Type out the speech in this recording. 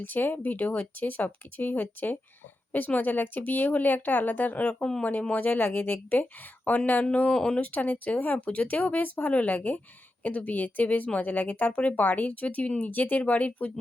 Video হচ্ছে, সব কিছুই হচ্ছে, বেশ মজা লাগছে। বিয়ে হলে একটা আলাদা রকম মানে মজা লাগে দেখবে। অন্যান্য অনুষ্ঠানেতেও, হ্যাঁ পুজোতেও বেশ ভালো লাগে, কিন্তু বিয়েতে বেশ মজা লাগে। তারপরে বাড়ির যদি নিজেদের বাড়ির।